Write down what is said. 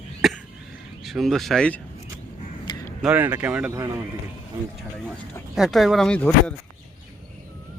সুন্দর সাইজ। ধরেন এটা ক্যামেরাটা ধরেন আমার দিকে, আমি ছাড়াই মাছটা। একটা এবার আমি ধরি আর।